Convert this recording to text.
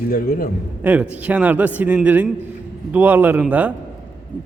Görüyor musun? Evet, kenarda silindirin duvarlarında.